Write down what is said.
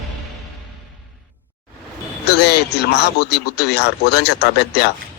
बुद्धगया येथील महाबोधी बुद्ध विहार बौद्धांच्या ताब्यात द्या.